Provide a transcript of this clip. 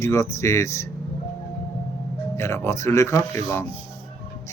পত্রের যারা পত্রলেখক এবং।